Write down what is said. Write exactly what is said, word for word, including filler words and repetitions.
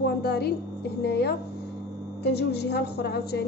ماندارين هنايا كنجيو للجهة الأخرى عاوتاني.